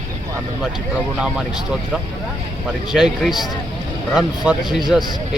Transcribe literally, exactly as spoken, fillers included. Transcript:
అందుని బట్టి ప్రభు నామానికి స్తోత్రం. మరి జై క్రీస్త్, రన్ ఫర్ జీసస్.